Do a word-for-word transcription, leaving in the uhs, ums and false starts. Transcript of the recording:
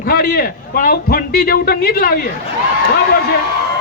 ઉખાડીએ, પણ આવું ફંટી જેવું તો નહીં જ લાવીએ, બરાબર છે?